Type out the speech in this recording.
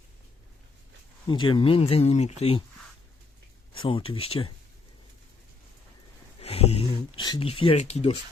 Gdzie między innymi tutaj są oczywiście szlifierki do